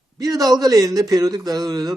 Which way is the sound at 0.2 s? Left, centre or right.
Right.